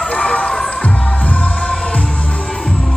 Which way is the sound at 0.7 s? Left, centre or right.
Left.